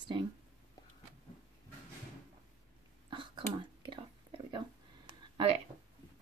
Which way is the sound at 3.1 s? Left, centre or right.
Centre.